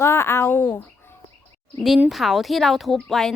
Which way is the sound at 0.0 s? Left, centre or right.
Left.